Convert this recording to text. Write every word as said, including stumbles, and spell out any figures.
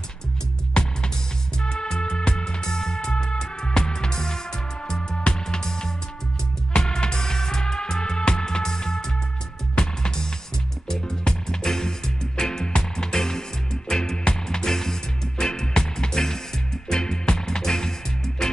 (no speech)